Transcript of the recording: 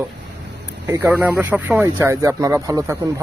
এই কারণে আমরা সবসময় চাই যে আপনারা ভালো থাকুন।